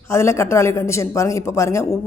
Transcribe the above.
அதில் கற்றாழை கண்டிஷன் பாருங்கள். இப்போ பாருங்கள்.